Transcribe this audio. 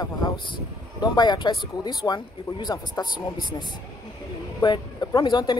For house. You don buy your tricycle. This one, you go use am for start small business. But Promise don tell me.